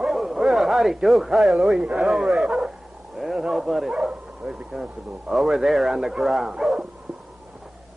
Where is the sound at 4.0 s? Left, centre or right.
Centre.